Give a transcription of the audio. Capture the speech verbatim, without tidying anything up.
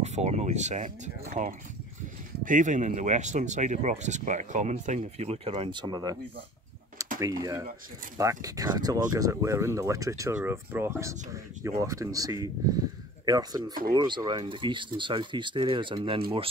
Formally set hearth. Paving in the western side of brochs is quite a common thing. If you look around some of the the uh, back catalogue, as it were, in the literature of brochs, you'll often see earthen floors around the east and southeast areas, and then more